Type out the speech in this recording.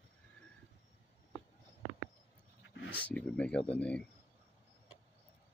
Let's see if we make out the name.